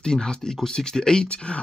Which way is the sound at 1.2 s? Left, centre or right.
Left.